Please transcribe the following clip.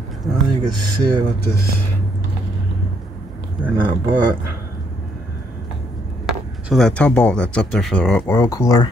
I don't know if you can see it with this or not, but so that top bolt that's up there for the oil cooler.